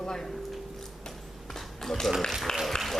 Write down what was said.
Наталія Миколаївна.